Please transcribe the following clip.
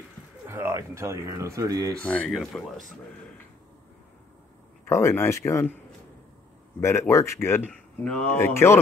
Oh, I can tell you here, the 38 All right, you're gonna put less than I think. Probably a nice gun. Bet it works good. No, it killed.